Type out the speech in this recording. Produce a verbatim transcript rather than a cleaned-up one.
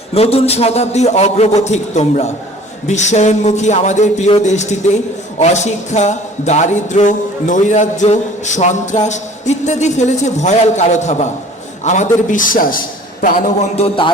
নতুন শতাব্দীর অগ্রপথিক তোমরা। বিশ্বায়নমুখী আমাদের প্রিয় দেশটিতে অশিক্ষা, দারিদ্র্য, নৈরাজ্য, সন্ত্রাস ইত্যাদি ফেলেছে ভয়াল কালো থাবা। আমাদের বিশ্বাস, প্রাণবন্ত।